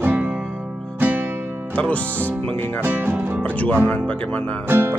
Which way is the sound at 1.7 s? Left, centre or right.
Left.